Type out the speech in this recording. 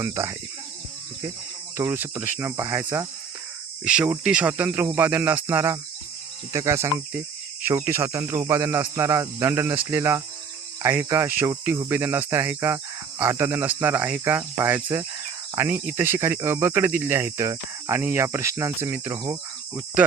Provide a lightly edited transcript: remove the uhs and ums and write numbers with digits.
कोणता आहे? ओके, थोडंसं प्रश्न पाहायचा. शेवटी स्वातंत्र्य उभा दंड असणारा, इथं काय सांगते? शेवटी स्वातंत्र्य उभा दंड असणारा, दंड नसलेला आहे का? शेवटी उभे दंड असणार आहे का? अर्धा दंड असणार आहे का? पाहायचं. आणि इथंशी खाली अबकडे दिले आहेत आणि या प्रश्नांचं मित्र हो उत्तर.